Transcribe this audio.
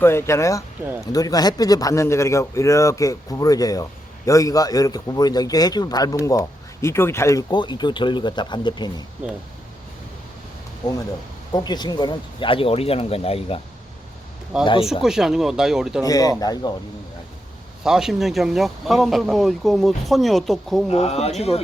거 있잖아요. 예. 노지건 햇빛을 받는데 그러니까 이렇게 구부러져요. 여기가 이렇게 구부러진다. 이쪽 햇빛을 밟은 거 이쪽이 잘 익고 이쪽이 덜 익었다 반대편이. 네. 오면은 꼭지 쓴 거는 아직 어리다는 거야 나이가. 아, 그 나이가. 수컷이 아니고 나이 어리다는 거. 예, 나이가 어리는 거야. 아직. 40년 경력? 사람들 뭐 이거 뭐 손이 어떻고 뭐 흠치가.